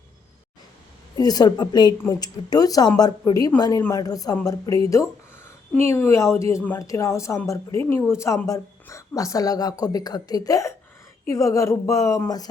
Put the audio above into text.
ಇದು ಸ್ವಲ್ಪ ಪ್ಲೇಟ್ ಮುಚ್ಚಿಬಿಟ್ಟು ಸಾಂಬಾರು ಪುಡಿ, ಮನೇಲಿ ಮಾಡಿರೋ ಸಾಂಬಾರು ಪುಡಿ ಇದು. ನೀವು ಯಾವ್ದು ಯೂಸ್ ಮಾಡ್ತೀರೋ ಆ ಸಾಂಬಾರು ಪುಡಿ ನೀವು ಸಾಂಬಾರು ಮಸಾಲಾಗೆ ಹಾಕ್ಕೋಬೇಕಾಗ್ತೈತೆ. ಇವಾಗ ರುಬ್ಬ ಮಸಾಲೆ.